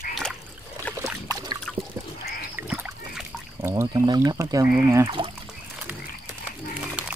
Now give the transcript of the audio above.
Ủa, trong đây nhấp hết trơn luôn nè.